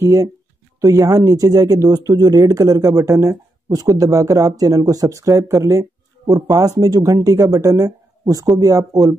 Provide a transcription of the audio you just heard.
की है तो यहाँ नीचे जाके दोस्तों जो रेड कलर का बटन है उसको दबाकर आप चैनल को सब्सक्राइब कर लें और पास में जो घंटी का बटन है उसको भी आप ऑल।